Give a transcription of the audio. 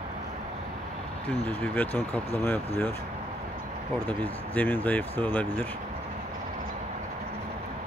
Dümdüz bir beton kaplama yapılıyor. Orada bir zemin zayıflığı olabilir.